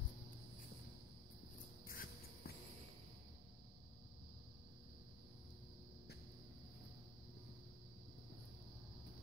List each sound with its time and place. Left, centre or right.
1.9 s music: left